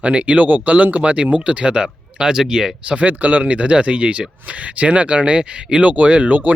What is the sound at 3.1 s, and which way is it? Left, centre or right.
Speech, right.